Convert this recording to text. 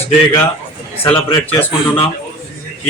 డేగా సెలబ్రేట్ చేసుకుంటున్నాం.